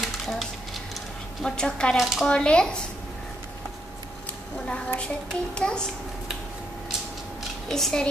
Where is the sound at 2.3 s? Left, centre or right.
Centre.